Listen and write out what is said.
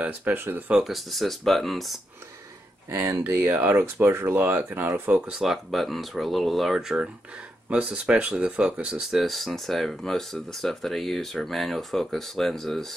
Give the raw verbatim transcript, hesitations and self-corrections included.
Especially the focus assist buttons and the uh, auto exposure lock and autofocus lock buttons were a little larger. Most especially the focus assist, since I most of the stuff that I use are manual focus lenses.